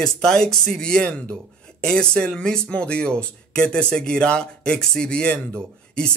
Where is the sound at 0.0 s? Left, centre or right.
Centre.